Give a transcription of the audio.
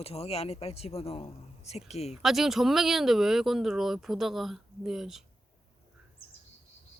저기 안에 빨리 집어넣어. 새끼. 아, 지금 젖 먹이는데 왜 건드려? 보다가 내야지.